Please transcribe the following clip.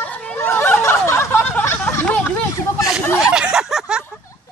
Duit, duit. Cuba kau bagi duit.